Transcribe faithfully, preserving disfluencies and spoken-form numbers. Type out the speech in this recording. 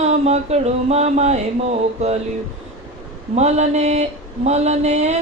રમકડું મામાએ મોકલ્યું. મલને મલને.